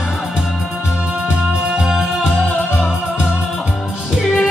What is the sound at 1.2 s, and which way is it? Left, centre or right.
Music, right.